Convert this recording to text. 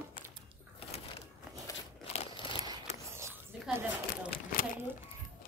दिखा दिखाइए।